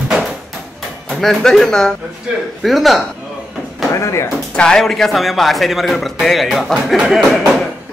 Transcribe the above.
അണ്ണ എന്താ അണ്ണാ തീർന്നാ? അതിനറിയാ, ചായ കുടിക്കാൻ സമയം ആശാരിമാർക്ക് ഒരു പ്രത്യേക കഴിവാ.